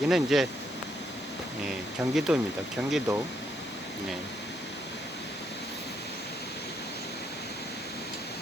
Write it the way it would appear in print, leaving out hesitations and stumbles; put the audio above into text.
여기는 이제 경기도입니다. 경기도. 네.